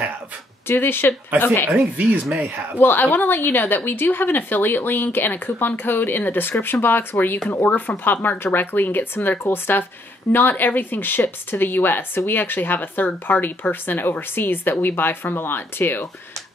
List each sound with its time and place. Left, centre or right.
0.7 s speech: left
1.8 s speech: right
2.2 s speech: centre
2.8 s speech: left